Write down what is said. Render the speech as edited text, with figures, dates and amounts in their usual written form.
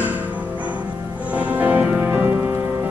(no speech)